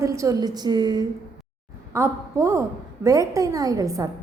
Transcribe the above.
சொல்லுச்சு. அப்போ வேட்டை நாய்கள்.